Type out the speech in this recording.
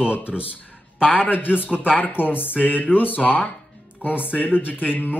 Outros. Para de escutar conselhos, ó. Conselho de quem